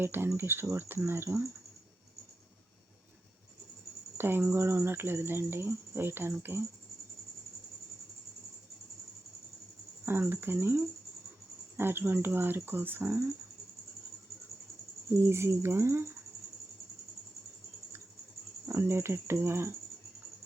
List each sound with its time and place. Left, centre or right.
0.0 s speech: right
4.2 s speech: right
10.1 s speech: right
15.1 s speech: right
18.6 s speech: right